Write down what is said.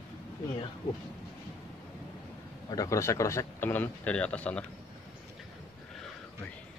Iya. Ada krosek-krosek teman-teman dari atas sana. Wih.